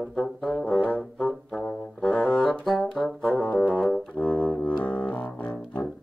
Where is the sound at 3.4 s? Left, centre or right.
Centre.